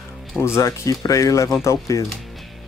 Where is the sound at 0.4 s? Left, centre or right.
Left.